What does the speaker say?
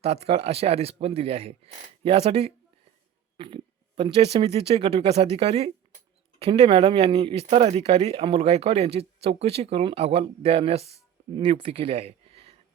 तात्काळ असे आदेश पण दिले आहे. यासाठी पंचायत समितीचे गटविकास अधिकारी खिंडे मॅडम यांनी विस्तार अधिकारी अमोल गायकवाड यांची चौकशी करून अहवाल देण्यास नियुक्ती केली आहे.